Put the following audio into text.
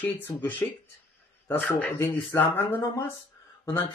Zugeschickt, dass du den Islam angenommen hast. Und dann